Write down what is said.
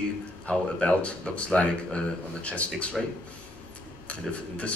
How a belt looks like on the chest X-ray. And if in this